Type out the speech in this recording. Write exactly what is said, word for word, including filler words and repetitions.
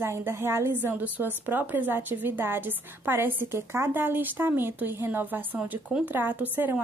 Ainda realizando suas próprias atividades, parece que cada alistamento e renovação de contrato serão.